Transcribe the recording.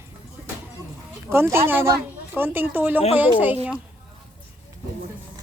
Konting ano, konting tulong ko yan sa inyo.